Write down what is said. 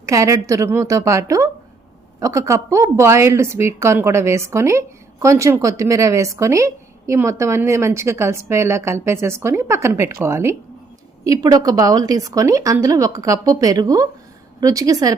Carrot తురుముతో పాటు ఒక cup boiled sweet corn కూడా వేసుకొని, కొంచెం కొత్తిమీర వేసుకొని, ఈ మొత్తం అన్నీ మంచిగా కలిసిపోయేలా కలిపేసేసుకొని పక్కన పెట్టుకోవాలి. ఇప్పుడు ఒక బౌల్ తీసుకొని అందులో ఒక కప్పు పెరుగు, రుచికి.